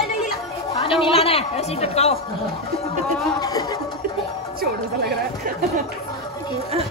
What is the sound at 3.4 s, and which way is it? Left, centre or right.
Speech, centre.